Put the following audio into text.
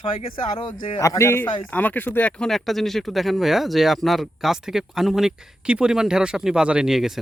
হয়ে গেছে আরো যে আপনি আমাকে শুধু এখন একটা জিনিস একটু দেখেন ভাইয়া, যে আপনার গাছ থেকে আনুমানিক কি পরিমাণ ঢেঁড়স আপনি বাজারে নিয়ে গেছেন?